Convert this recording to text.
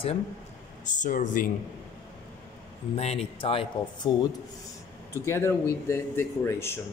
Serving many type of food together with the decoration.